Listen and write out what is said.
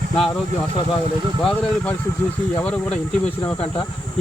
నా ఆరోగ్యం అసలు బాగలేదు. బాగలేని పరిస్థితి చూసి ఎవరు కూడా ఇంటిమేషన్ ఇవ్వకుండా.